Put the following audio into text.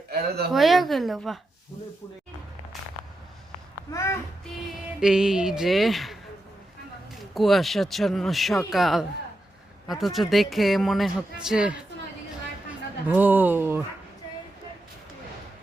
হয়ে গেল বাহ। এই যে কুয়াশাচ্ছন্ন সকাল, অথচ দেখে মনে হচ্ছে ভোর।